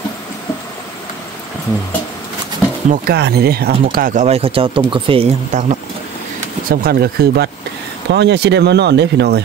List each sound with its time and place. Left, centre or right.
2.9 s speech: right
6.7 s speech: right